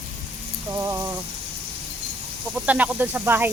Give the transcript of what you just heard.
So, pupunta na ako doon sa bahay.